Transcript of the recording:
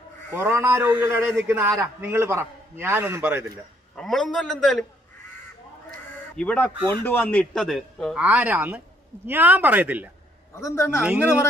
Corona രോഗികളുടെ ഇടയിൽ നിൽക്കുന്ന ആരാ? നിങ്ങൾ പറ, ഞാനൊന്നും പറയത്തില്ല. നമ്മളൊന്നും അല്ല എന്തായാലും. ഇവിടെ കൊണ്ടുവന്നിട്ടത് ആരാന്ന് ഞാൻ പറയത്തില്ല. അതെന്താണ് അങ്ങനെ?